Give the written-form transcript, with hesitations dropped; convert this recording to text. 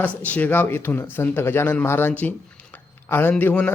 शेगाव येथून संत गजानन महाराजांची, आळंदीहून.